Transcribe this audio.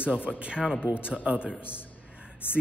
Yourself accountable to others. See,